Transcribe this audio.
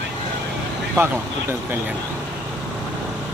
பார்க்கலாம், கூட்டம் இருக்கா இல்லையான்னு.